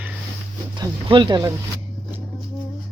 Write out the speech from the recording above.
खोल त्याला.